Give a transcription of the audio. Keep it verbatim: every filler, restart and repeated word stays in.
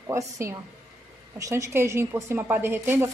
Ficou assim, ó. Bastante queijinho por cima pra derreter. Ainda.